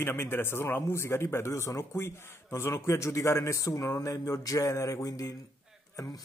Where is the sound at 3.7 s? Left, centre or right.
Left.